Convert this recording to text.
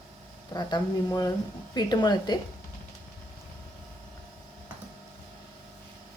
तर आता मी पीठ मळते.